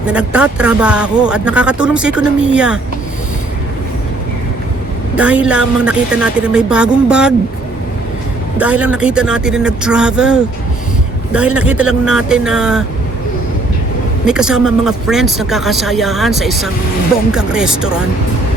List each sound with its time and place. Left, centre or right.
0.0 s speech: centre
5.1 s speech: centre
8.5 s speech: centre
14.3 s speech: centre